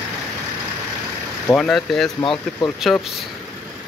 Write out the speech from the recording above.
Bonnet has multiple chips.